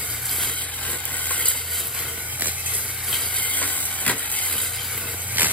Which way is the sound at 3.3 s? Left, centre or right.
Left.